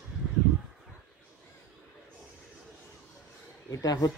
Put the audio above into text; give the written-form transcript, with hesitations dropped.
এটা হচ্ছে।